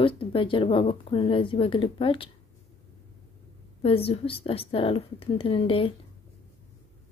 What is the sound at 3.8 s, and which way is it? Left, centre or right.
A woman's voice, left.